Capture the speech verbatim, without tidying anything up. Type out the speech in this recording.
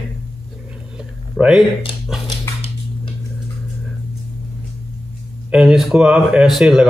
Right, and इसको आप ऐसे लगा।